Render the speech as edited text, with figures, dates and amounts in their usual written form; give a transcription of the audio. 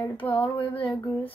Put it all the way over there, goose.